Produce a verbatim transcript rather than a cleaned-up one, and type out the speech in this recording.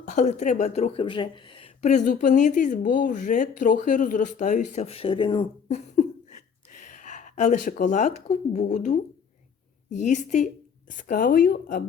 Але треба трохи вже призупинитись, бо вже трохи розростаюся в ширину. Але шоколадку буду їсти з кавою або.